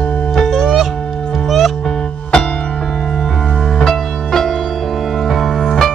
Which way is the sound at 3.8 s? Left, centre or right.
Centre.